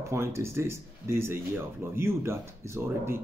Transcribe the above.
Point is this. This is a year of love. You that is already